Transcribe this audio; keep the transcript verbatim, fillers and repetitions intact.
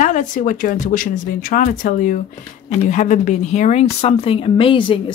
Now let's see what your intuition has been trying to tell you and you haven't been hearing. Something amazing is